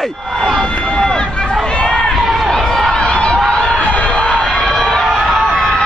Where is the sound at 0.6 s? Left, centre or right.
Left.